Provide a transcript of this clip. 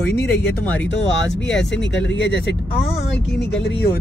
ही नहीं रही है तुम्हारी तो आवाज भी ऐसे निकल रही है जैसे आ की निकल रही हो।